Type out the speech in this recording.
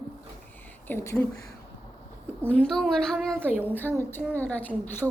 제가 지금 운동을 하면서 영상을 찍느라 지금 무서워.